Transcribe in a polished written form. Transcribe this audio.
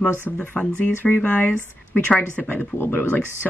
Most of the funsies for you guys. We tried to sit by the pool, but it was like so